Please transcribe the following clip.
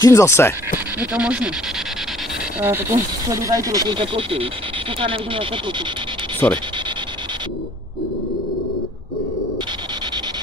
Tím zase. Je to možný. Tak sleduju tady tu teplotu, víš? Co já nevidím na teplotu. Sorry.